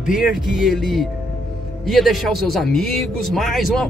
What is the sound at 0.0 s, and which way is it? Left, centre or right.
Speech, centre.